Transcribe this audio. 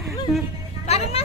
Parang.